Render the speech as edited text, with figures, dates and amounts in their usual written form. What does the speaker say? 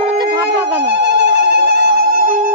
হচ্ছে ঘাট বাঁধানো।